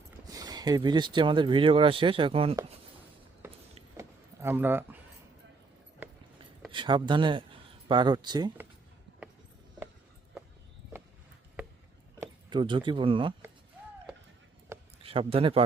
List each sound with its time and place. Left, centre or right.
0.3 s speech: centre
3.9 s a sound: centre
6.7 s speech: centre
12.2 s speech: centre
14.7 s a sound: centre
15.0 s a man's voice: right